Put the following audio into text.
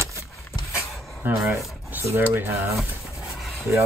All right, so there we have the